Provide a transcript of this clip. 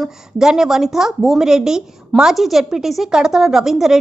గన్నె వనిత, భూమిరెడ్డి, మాజీ జెడ్పీటీసీ కడతల రవీందర్ రెడ్డి.